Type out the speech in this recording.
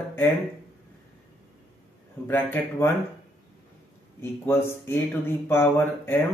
N bracket 1 equals a to the power m.